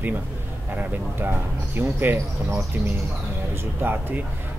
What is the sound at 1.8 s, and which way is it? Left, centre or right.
Speech, right.